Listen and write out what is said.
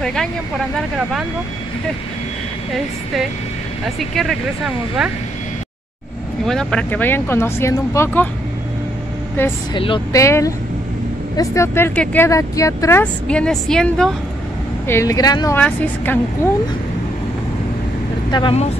Regañen por andar grabando. Así que regresamos, ¿va? Y bueno, para que vayan conociendo un poco, este es el hotel. Este hotel que queda aquí atrás viene siendo el Gran Oasis Cancún. Ahorita vamos.